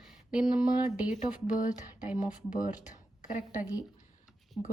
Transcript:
ನಿಮ್ಮ date of birth, time of birth ಕರೆಕ್ಟಾಗಿ.